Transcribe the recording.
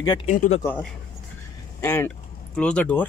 Get into the car and close the door.